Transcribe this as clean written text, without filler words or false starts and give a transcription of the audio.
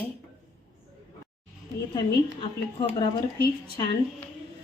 इथं मी आपली खोबरा बर्फी छान.